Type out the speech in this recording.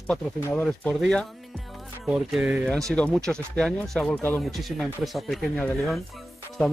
Patrocinadores por día, porque han sido muchos este año, se ha volcado muchísima empresa pequeña de León.